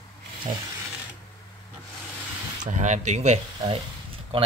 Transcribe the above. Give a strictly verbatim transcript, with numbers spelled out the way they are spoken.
Đây. Hàng em tuyển về. Đấy. Con.